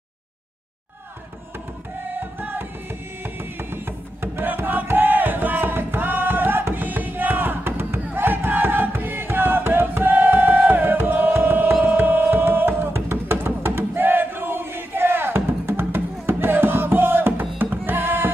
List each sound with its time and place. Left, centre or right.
2.1 s music: right